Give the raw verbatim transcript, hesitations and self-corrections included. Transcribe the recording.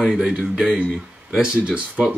Money they just gave me. That shit just fucked.